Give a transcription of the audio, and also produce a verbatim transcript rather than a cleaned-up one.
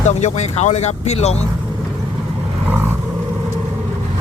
ต้องยกให้เขาเลยครับ พี่หลง